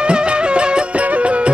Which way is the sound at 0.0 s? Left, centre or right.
Right.